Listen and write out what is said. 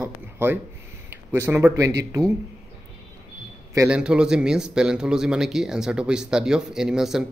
হয়। Question number 22, paleontology means? Paleontology মানে কি? এনচাৰটো হ'ব study of animals and.